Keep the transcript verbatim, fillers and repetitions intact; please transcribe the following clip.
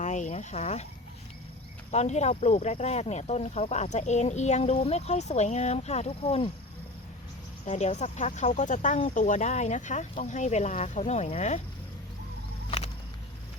นะคะ ตอนที่เราปลูกแรก ๆ เนี่ยต้นเขาก็อาจจะเอ็นเอียงดูไม่ค่อยสวยงามค่ะทุกคน แต่เดี๋ยวสักพักเขาก็จะตั้งตัวได้นะคะ ต้องให้เวลาเขาหน่อยนะ